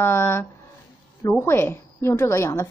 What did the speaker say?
芦荟，用这个养的。